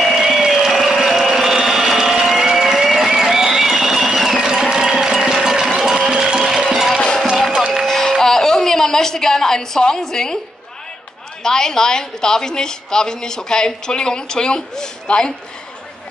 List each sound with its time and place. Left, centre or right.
0.0 s a sound: centre
3.2 s music: centre
4.6 s a sound: centre
6.6 s music: centre
7.8 s music: centre
10.0 s a woman's voice: centre
11.4 s a woman's voice: centre